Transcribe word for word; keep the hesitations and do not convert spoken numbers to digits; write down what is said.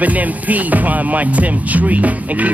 An M P behind my Tim tree and keep.